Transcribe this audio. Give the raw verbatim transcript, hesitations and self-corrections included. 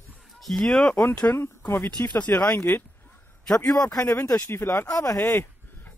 Hier unten, guck mal, wie tief das hier reingeht. Ich habe überhaupt keine Winterstiefel an, aber hey.